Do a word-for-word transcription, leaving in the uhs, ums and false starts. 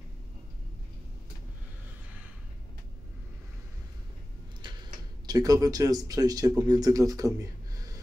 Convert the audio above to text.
Ciekawe, czy jest przejście pomiędzy klatkami.